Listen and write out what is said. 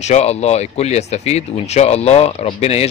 شاء الله الكل يستفيد، وان شاء الله ربنا.